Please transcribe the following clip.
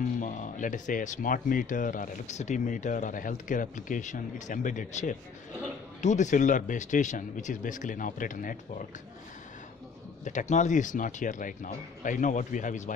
Let us say, a smart meter or electricity meter or a healthcare application, its embedded chip, to the cellular base station, which is basically an operator network. The technology is not here right now. Right now what we have is